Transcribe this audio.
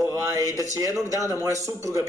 Ovaj, da će jednog dana moja supruga.